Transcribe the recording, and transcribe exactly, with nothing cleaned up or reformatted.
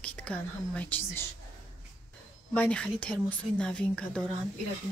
Скидкан ҳамаи чизаш. Байни хеле термосҳои новинка доранд. Ира.